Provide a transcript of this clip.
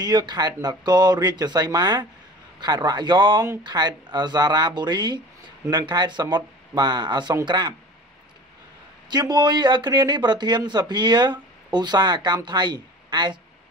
ខេត្តនគររាជសីមា ខេត្តរ៉ាយ៉ង ខេត្តសារ៉ាបូរី និងខេត្តសមុទ្របាទសង្ក្រាប។ ជាមួយគ្នានេះ ប្រធានសភាឧស្សាហកម្មថៃ S។